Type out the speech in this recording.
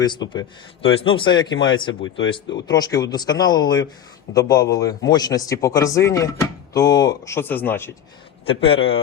Виступи. Тобто, ну, все як і мається бути. Тобто, трошки удосконалили, додали мощності по корзині. То що це значить? Тепер